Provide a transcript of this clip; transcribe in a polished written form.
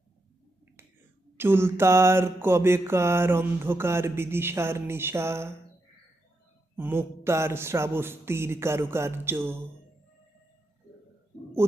চুল তার কবেকার অন্ধকার বিদিশার নিশা, মুক্তার শ্রাবস্তির কারুকার্য।